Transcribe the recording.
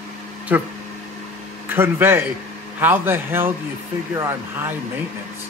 To convey, how the hell do you figure I'm high maintenance?